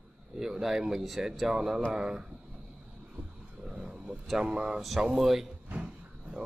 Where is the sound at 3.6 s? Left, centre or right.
Centre.